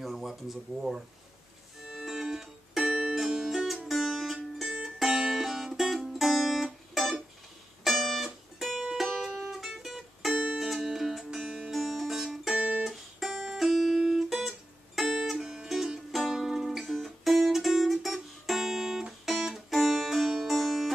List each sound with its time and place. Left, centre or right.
0.0 s speech: centre
1.9 s music: centre
10.3 s music: centre
10.6 s music: centre
12.5 s music: centre
12.8 s guitar: centre
13.9 s music: centre